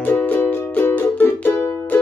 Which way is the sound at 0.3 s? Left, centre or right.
Left.